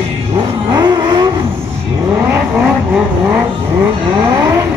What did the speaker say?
(no speech)